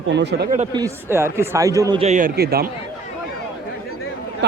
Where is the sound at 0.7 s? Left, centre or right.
Centre.